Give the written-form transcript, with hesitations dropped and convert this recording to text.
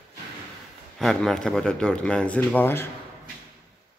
Hər mərtəbədə 4 mənzil var.